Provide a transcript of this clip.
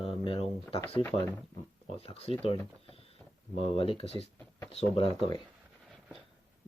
Merong tax refund o tax return, mababalik kasi sobra to eh.